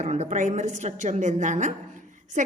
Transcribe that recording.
Primary സ്ട്രക്ചറിന്റെ എന്താണ്?